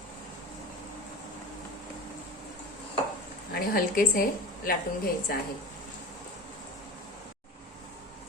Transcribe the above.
आणि हलकेच हे लाटून घ्यायचं आहे.